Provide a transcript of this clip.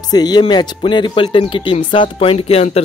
से ये मैच पुणेरी पलटन की टीम 7 पॉइंट के अंतर।